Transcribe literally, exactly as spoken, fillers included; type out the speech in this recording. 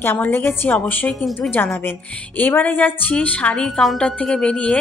কেমন লেগেছে অবশ্যই কিন্তু জানাবেন। এবারে যাচ্ছি শাড়ির কাউন্টার থেকে বেরিয়ে।